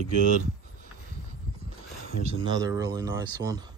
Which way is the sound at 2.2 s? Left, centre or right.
Centre.